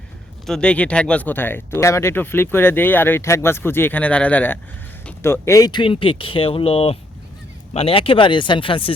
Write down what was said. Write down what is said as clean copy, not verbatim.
তো দেখি ঠ্যাকবাজ কোথায়। তো ক্যামেরাটা একটু ফ্লিপ করে দিই আর ওই ঠ্যাকবাজ খুঁজি এখানে দাঁড়ায় দাঁড়ায়। তো এই টুইন পিক হলো মানে একেবারে সান।